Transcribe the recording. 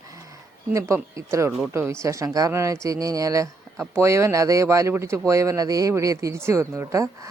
ഇന്നിപ്പം ഇത്രയേ ഉള്ളൂ കേട്ടോ വിശേഷം. കാരണം എന്ന് വെച്ച് കഴിഞ്ഞ് കഴിഞ്ഞാൽ പോയവൻ അതേ വാല് പിടിച്ച് പോയവൻ അതേ പിടിയെ തിരിച്ചു വന്നു കേട്ടോ.